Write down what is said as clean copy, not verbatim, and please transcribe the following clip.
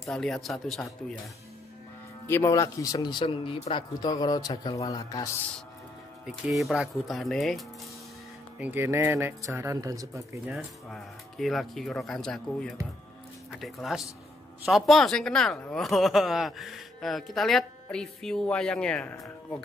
Kita lihat satu-satu ya. Iki mau lagi iseng-iseng iki Praguta karo Jagal Walakas. Iki pragutane. Ing kene nek jaran dan sebagainya. Wah, iki lagi karo kancaku ya toh. Adik kelas. Sopo sing kenal? Kita lihat review wayangnya.